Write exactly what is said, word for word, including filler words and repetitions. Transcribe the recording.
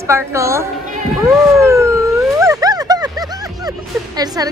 Sparkle. Ooh. I just had a